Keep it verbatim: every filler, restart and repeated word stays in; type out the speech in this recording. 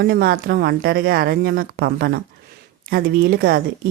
మాత్రం ఒంటరిగా అరణ్యముకు పంపను, అది వీలు కాదు.